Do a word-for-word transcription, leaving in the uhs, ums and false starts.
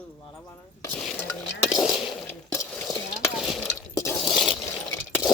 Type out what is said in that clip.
A lot of water.